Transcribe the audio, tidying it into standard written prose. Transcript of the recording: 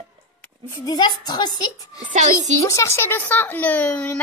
C'est des astrocytes. Ça aussi. Vont chercher le sang, le